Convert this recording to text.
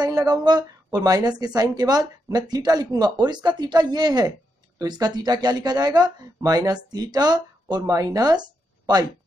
Sign लगाऊंगा और minus के साइन के बाद मैं थीटा लिखूंगा और इसका थीटा ये है, तो इसका थीटा क्या लिखा जाएगा, माइनस थीटा और माइनस पाई।